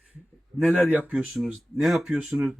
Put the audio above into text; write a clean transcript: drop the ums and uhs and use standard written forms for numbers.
Neler yapıyorsunuz? Ne yapıyorsunuz?